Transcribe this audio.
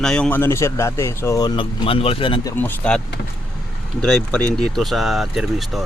Na yung ano ni sir dati. So nag-manual sila ng thermostat. Drive pa rin dito sa thermistor.